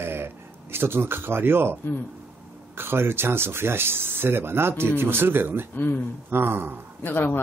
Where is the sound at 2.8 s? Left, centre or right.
Right.